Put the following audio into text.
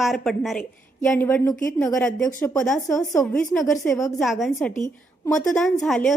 पार पडणार आहे. या निवडणुकीत नगराध्यक्ष पदासह 26 नगरसेवक जागांसाठी मतदान झाले.